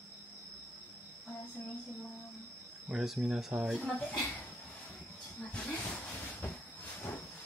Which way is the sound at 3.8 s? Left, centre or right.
Centre.